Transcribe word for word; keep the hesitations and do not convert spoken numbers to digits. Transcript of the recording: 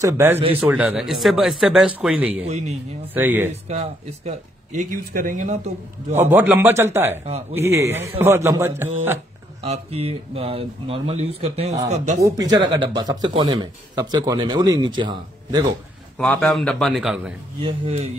Best desolder है, इससे इससे बेस्ट कोई नहीं है, कोई नहीं है, सही है। इसका इसका एक यूज करेंगे ना तो जो और बहुत लंबा चलता है। हाँ, ये बहुत लंबा जो आपकी नॉर्मल यूज करते हैं उसका दस। वो पीछे रखा डब्बा सबसे कोने में, सबसे कोने में, वो नहीं नीचे, हाँ देखो वहां पे हम डब्बा निकाल रहे हैं। ये है।